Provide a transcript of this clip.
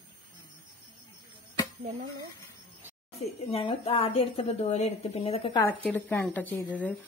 ഞങ്ങൾ ആദ്യം എടുത്തപ്പോൾ ഇതുപോലെ എടുത്ത് പിന്നെ ഇതൊക്കെ കളച്ചെടുക്കുകയാണ് കേട്ടോ ചെയ്തത്.